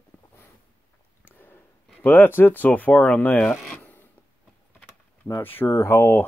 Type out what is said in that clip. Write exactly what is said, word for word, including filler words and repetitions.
But that's it so far on that. Not sure how.